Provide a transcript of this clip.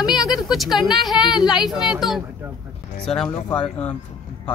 हमें अगर कुछ करना है लाइफ में तो। सर हम लोग।